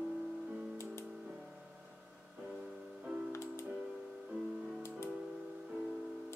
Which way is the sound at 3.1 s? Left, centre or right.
Right.